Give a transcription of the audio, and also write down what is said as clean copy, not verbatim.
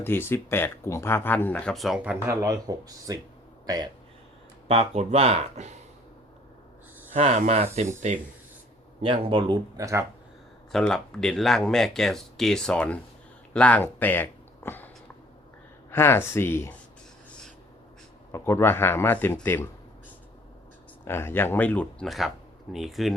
ที่ 18 กุมภาพันธ์นะครับ 2568 ปรากฏว่า 5 มาเต็มๆ ยังบรุษนะครับ สำหรับเด่นล่างแม่แกเกสร ล่างแตก 54 ปรากฏว่าหามาเต็มๆยังไม่หลุดนะครับ นี่คือ